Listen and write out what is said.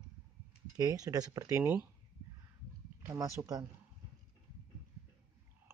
Oke, sudah seperti ini. Kita masukkan.